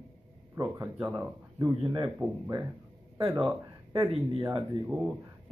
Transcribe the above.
ပြီးတော့ခါကြတော့လူရင်တဲ့ပုံပဲ။အဲ့တော့အဲ့ဒီနေရာတွေကို